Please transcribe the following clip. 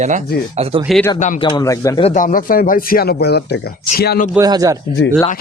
না? জি। আচ্ছা, তো এটার দাম কেমন রাখবেন? এটা দাম রাখছি আমি ভাই 96,000 টাকা। 96,000? জি। লাখ।